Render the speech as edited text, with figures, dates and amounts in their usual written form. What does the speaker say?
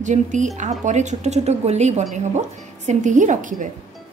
ଯେମିତି ଆ ପରେ ଛୋଟ ଛୋଟ ଗୋଲେଇ ବନେଇ ହେବ, ସେମିତି ହିଁ ରଖିବେ।